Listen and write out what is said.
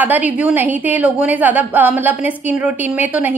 Review नहीं थे, लोगों ने ज़्यादा मतलब अपने स्किन रूटीन में तो नहीं।